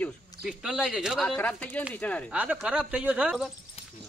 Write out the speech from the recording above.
Pistol લાવી દેજો. આ ખરાબ થઈ ગયો ને પિસ્ટન. આ તો ખરાબ થઈ ગયો છે.